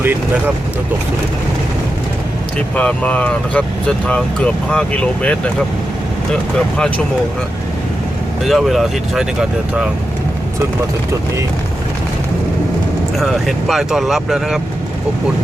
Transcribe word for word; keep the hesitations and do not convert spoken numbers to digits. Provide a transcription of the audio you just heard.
รินทร์นะครับน้ำตกสุรินทร์ ที่ผ่านมานะครับเส้นทางเกือบ ห้า กิโลเมตรนะครับ เอ่อเกือบ ห้า ชั่วโมงนะ ระยะเวลาที่ใช้ในการเดินทาง ขึ้นมาถึงจุดนี้ เอ่อเห็นป้ายต้อนรับแล้วนะครับอบอุ่น